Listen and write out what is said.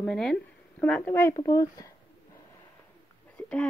Coming in. Come out the way, Bubbles. Sit down.